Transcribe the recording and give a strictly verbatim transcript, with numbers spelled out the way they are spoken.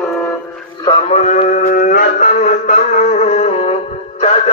समुन्नतं तं।